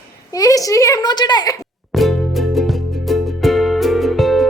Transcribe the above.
એ Shri, એમ નો ચડાય.